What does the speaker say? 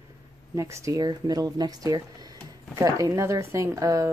next year, middle of next year. Got another thing of